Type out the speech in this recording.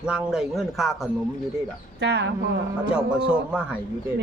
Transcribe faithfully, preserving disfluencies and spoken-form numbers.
นั่งได้เงินค่าขนมอยู่เด้ล่ะ จ้าพ่อ เขาเจ้าก็ส่งมาให้อยู่เด้